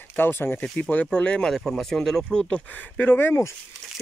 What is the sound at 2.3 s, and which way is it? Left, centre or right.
Speech, centre.